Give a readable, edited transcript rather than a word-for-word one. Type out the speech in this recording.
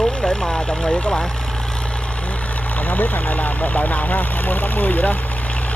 Xuống để mà trồng mì các bạn. Mình không biết thằng này là đời nào ha, 20 80 gì đó.